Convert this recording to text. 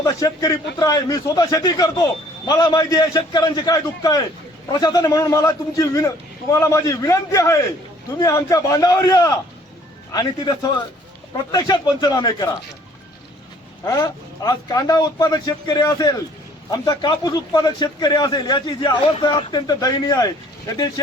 स्वतः शेतकरी पुत्र आहे, मी स्वतः शेती करतो, मला माहिती आहे शेतकऱ्यांचे काय दुःख आहे. प्रशासन म्हणून मला तुम्हाला माझी विनंती आहे, तुम्ही आमच्या बांधावर या आणि तिथे प्रत्यक्षात पंचनामे करा. हा? आज कांदा उत्पादक शेतकरी असेल, आमचा कापूस उत्पादक शेतकरी असेल, याची जी अवस्था अत्यंत दयनीय आहे. येथील.